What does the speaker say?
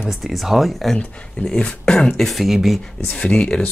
Capacity is high and ال FEP is free.